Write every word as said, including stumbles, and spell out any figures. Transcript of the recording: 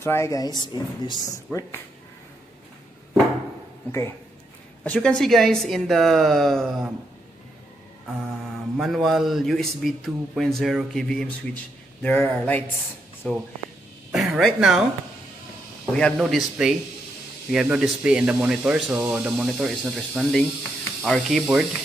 Try guys if this work. Okay, as you can see guys, in the uh, manual U S B two point zero K V M switch, there are lights. So right now we have no display. We have no display in the monitor, so the monitor is not responding. Our keyboard.